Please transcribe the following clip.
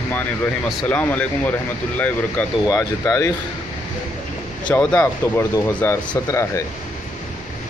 रहीम। अस्सलाम वालेकुम वरहमतुल्लाहि वबरकातुहू। आज तारीख़ 14 अक्टूबर 2017 है।